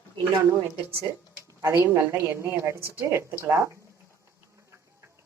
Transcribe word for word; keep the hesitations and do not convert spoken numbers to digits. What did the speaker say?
இன்னொன்றும் வெந்துருச்சு. அதையும் நல்லா எண்ணெயை வடிச்சிட்டு எடுத்துக்கலாம்.